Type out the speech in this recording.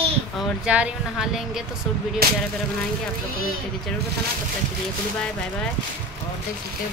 और जा रही हूँ, नहा लेंगे तो शॉर्ट वीडियो प्यारा प्यारा बनाएंगे। आप लोग कमेंट करके जरूर बताना। तब तक के लिए good bye, bye bye. और देख सकते हो।